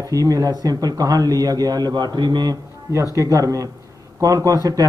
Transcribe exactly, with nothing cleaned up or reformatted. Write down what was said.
Female है, sample कहाँ लिया गया, लेबॉर्ट्री में या उसके घर में, कौन कौन से टेस्ट।